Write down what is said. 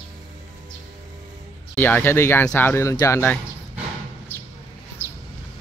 Bây giờ sẽ đi ra sau đi lên trên đây.